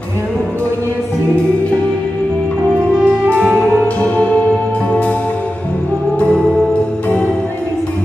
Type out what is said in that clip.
Eu conheci.